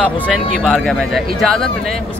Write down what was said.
हुसैन की बारगाह में जाए, इजाज़त लें। उस।